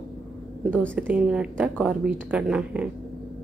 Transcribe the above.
2 से 3 मिनट तक और बीट करना है।